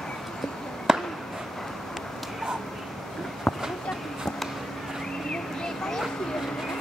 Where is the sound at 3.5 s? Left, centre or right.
Centre.